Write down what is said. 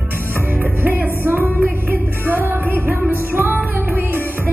They play a song, they hit the floor, he held me strong and we.